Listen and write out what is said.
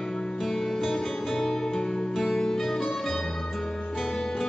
(no speech)